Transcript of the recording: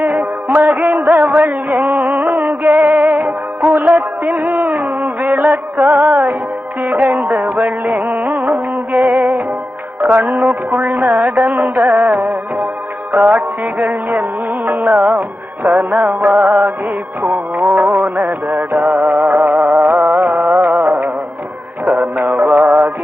மகிழ்ந்தவள் எங்கே? குலத்தின் விளக்காய் திகழ்ந்தவள் எங்கே? கண்ணுக்குள் நடந்த காட்சிகள் எல்லாம் கனவாகி போனதடா, கனவாகி.